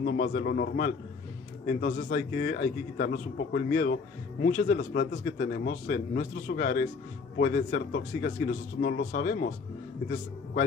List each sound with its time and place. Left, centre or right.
0.0 s a man's voice: left